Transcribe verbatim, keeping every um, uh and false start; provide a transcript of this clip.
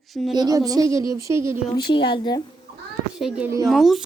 Şunları alalım. Geliyor bir şey geliyor, bir şey geliyor. Bir şey geldi. Bir şey geliyor. Mouse.